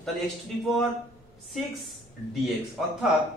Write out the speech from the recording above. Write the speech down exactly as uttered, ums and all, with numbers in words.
তাহলে x to the power six dx, অর্থাৎ।